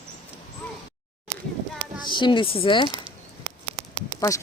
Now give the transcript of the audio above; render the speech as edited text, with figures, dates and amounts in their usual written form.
Şimdi size başka